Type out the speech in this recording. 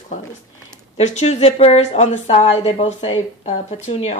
Closed. There's two zippers on the side. They both say Petunia.